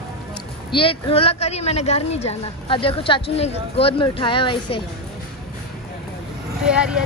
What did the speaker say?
ये रोला करिए, मैंने घर नहीं जाना। अब देखो चाचू ने गोद में उठाया हुआ इसे। तो यार ये।